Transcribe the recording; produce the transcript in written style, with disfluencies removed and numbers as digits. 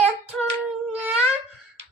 Sonra.